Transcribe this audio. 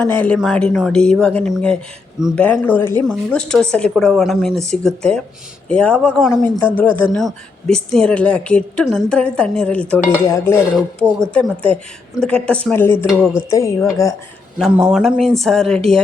ಮನೆಯಲ್ಲಿ ಮಾಡಿ ನೋಡಿ. ಇವಾಗ ನಿಮಗೆ ಬ್ಯಾಂಗ್ಳೂರಲ್ಲಿ ಮಂಗಳೂರು ಸ್ಟೋರ್ಸಲ್ಲಿ ಕೂಡ ಒಣಮೀನು ಸಿಗುತ್ತೆ. ಯಾವಾಗ ಒಣಮೀನು ತಂದರೂ ಅದನ್ನು ಬಿಸಿನೀರಲ್ಲಿ ಹಾಕಿ ಇಟ್ಟು ನಂತರವೇ ತಣ್ಣೀರಲ್ಲಿ ತೊಳೀರಿ. ಆಗಲೇ ಅದರ ಉಪ್ಪು ಹೋಗುತ್ತೆ ಮತ್ತು ಒಂದು ಕೆಟ್ಟ ಸ್ಮೆಲ್ ಇದ್ದರೂ ಹೋಗುತ್ತೆ. ಇವಾಗ ನಮ್ಮ ಒಣಮೀನು ಸಾರು ರೆಡಿ.